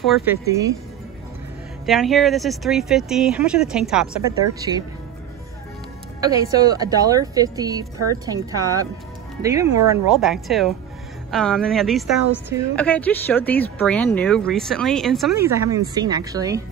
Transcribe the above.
$4.50. Down here, this is $3.50. How much are the tank tops? I bet they're cheap. Okay, so $1.50 per tank top. They even were on rollback too. Then they have these styles too. Okay, I just showed these brand new recently, and some of these I haven't even seen actually.